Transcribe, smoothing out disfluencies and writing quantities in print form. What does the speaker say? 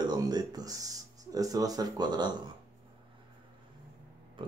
Redonditos. Este va a ser cuadrado.